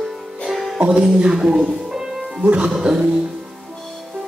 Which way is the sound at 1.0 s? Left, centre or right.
Centre.